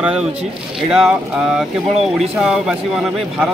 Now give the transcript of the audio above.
କରାଯାଉଛି। ଏଇଟା କେବଳ ଓଡ଼ିଶାବାସୀମାନଙ୍କ ପାଇଁ, ଭାରତ।